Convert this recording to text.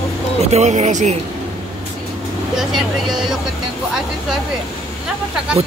¿Usted va a ser así? Sí. Yo siempre, yo de lo que tengo, así soy, fíjate. No es por sacar.